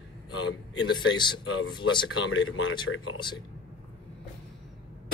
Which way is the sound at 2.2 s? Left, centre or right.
Left.